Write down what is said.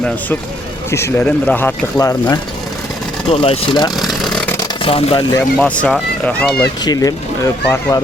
Mensup kişilerin rahatlıklarını, dolayısıyla sandalye, masa, halı, kilim, parklarda.